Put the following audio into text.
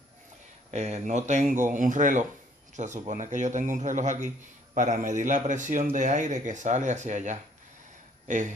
No tengo un reloj, se supone que yo tengo un reloj aquí para medir la presión de aire que sale hacia allá.